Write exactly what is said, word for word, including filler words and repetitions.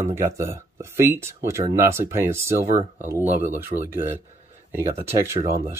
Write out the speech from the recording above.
And they got the, the feet, which are nicely painted silver. I love it. It looks really good. And you got the textured on the